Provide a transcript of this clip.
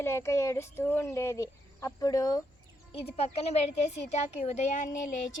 లేక ఏడుస్తూ ఉండేది. అప్పుడు ఇది పక్కన పెడితే సీతాకి ఉదయాన్నే లేచి.